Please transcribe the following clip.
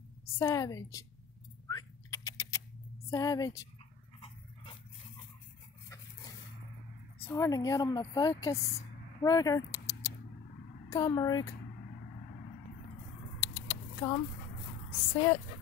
Savage. Savage. It's hard to get them to focus. Roger. Come, Roog. Come. Sit.